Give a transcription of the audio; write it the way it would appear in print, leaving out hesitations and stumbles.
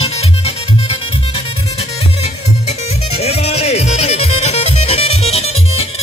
Emani.